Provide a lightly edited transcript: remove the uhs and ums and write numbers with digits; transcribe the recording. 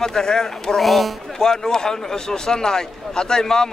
Ummadda reer Burco waxaanu xusuusannahay hadday maamul.